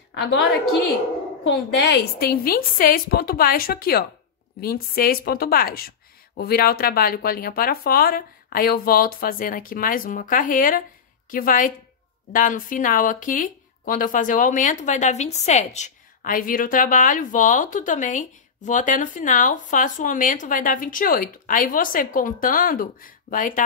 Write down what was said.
Agora aqui, com 10, tem 26 ponto baixo aqui, ó. 26 ponto baixo. Vou virar o trabalho com a linha para fora, aí eu volto fazendo aqui mais uma carreira, que vai dar no final aqui, quando eu fazer o aumento, vai dar 27. Aí viro o trabalho, volto também, vou até no final, faço um aumento, vai dar 28. Aí você contando, vai tá